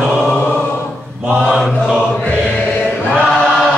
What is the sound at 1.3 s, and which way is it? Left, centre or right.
Chant, centre.